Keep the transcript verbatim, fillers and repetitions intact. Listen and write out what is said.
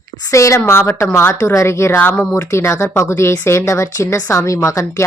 சேலம் மாவட்டம் ஆத்தூர் அருகே ராமமூர்த்தி நகர் பகுதியைச் சேர்ந்தவர் சின்னசாமி மகன்.